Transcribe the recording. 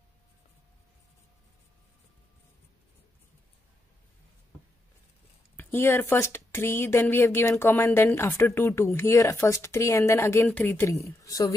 Here first 3, then we have given comma, and then after 2 2. Here first 3 and then again 3 3. So